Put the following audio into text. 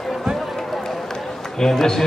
And this